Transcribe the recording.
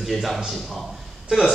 接这样写哈。这个。